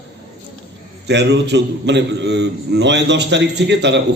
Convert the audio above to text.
13, 14 মানে 9, 10 তারিখ থেকে তারা।